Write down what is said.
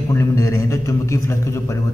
कुंडली में दे रहे हैं तो चुंबकीय फ्लक्स के जो परिवर्तन।